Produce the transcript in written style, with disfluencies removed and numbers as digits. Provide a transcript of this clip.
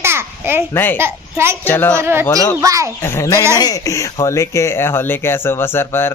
नहीं चलो बोलो। नहीं नहीं, होली के शुभ अवसर पर।